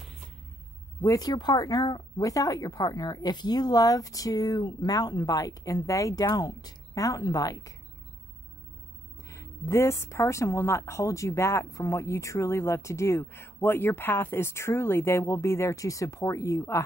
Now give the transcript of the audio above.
With your partner, without your partner, if you love to mountain bike and they don't mountain bike, this person will not hold you back from what you truly love to do. What your path is truly, they will be there to support you.